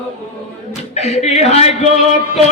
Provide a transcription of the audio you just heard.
ইহাই গো।